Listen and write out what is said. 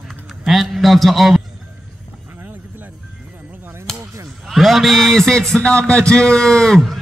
End of the over. Ramees, it's number 2.